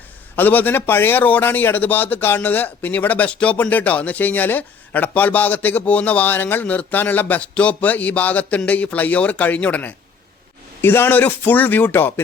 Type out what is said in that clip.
അതുപോലെ തന്നെ പഴയ റോഡാണ് ഈ ഇടത് ഭാഗത്ത് കാണുന്നത്. പിന്നെ ഇവിടെ ബസ് സ്റ്റോപ്പ് ഉണ്ട് കേട്ടോ. എന്ന് വെച്ച് കഴിഞ്ഞാൽ എടപ്പാൾ ഭാഗത്തേക്ക് പോകുന്ന വാഹനങ്ങൾ നിർത്താനുള്ള ബസ് സ്റ്റോപ്പ് ഈ ഭാഗത്തുണ്ട്, ഈ ഫ്ലൈ ഓവർ കഴിഞ്ഞ ഉടനെ. ഇതാണ് ഒരു ഫുൾ വ്യൂ കേട്ടോ.